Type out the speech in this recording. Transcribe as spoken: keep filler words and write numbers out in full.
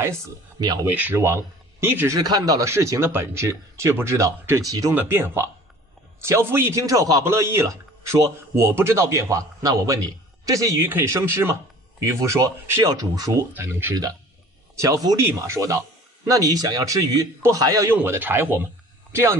死，鸟为食亡。你只是看到了事情的本质，却不知道这其中的变化。樵夫一听这话不乐意了，说：“我不知道变化，那我问你，这些鱼可以生吃吗？”渔夫说：“是要煮熟才能吃的。”樵夫立马说道：“那你想要吃鱼，不还要用我的柴火吗？这样。”